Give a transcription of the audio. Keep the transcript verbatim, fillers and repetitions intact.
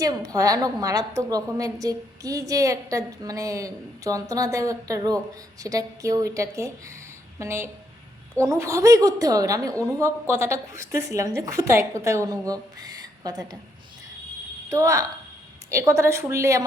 যে ভয়ানক মারাত্মক রকমের যে কী যে একটা মানে যন্ত্রণাদায়ক একটা রোগ, সেটা কেউ এটাকে মানে অনুভবই করতে পারবে না। আমি অনুভব কথাটা খুঁজতেছিলাম যে কোথায় কোথায় অনুভব কথাটা। তো এ কথাটা শুনলে আমার।